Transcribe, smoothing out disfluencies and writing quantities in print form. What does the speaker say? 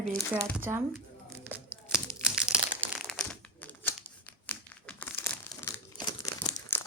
Büyük açacağım.